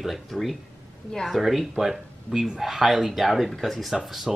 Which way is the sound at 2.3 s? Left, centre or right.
Right.